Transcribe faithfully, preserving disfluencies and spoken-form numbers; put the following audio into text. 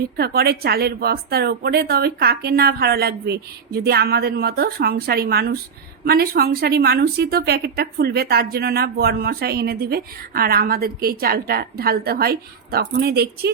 ভিক্ষা করে চালের বস্তার ওপরে, তবে কাকে না ভালো লাগবে? যদি আমাদের মতো সংসারী মানুষ, মানে সংসারী মানুষই তো প্যাকেটটা খুলবে, তার জন্য না বরমশাই এনে দিবে আর আমাদেরকে এই চালটা ঢালতে হয়। তখনই দেখছি।